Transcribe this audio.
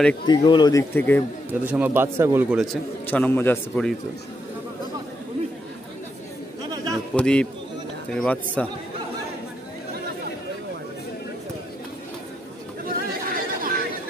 একটি গোল ওদিক থেকে যত সম্ভব বাদশা গোল করেছে, 6 নম্বর জার্সি পরিহিত প্রদীপ থেকে বাদশা।